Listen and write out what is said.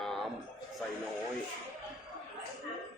ำไทรน้อย